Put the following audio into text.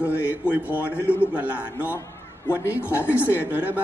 เคยอวยพรให้ลูกๆหลานๆเนาะวันนี้ขอพิเศษหน่อยได้ไหม